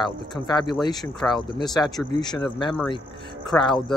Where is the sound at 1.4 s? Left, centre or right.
Centre.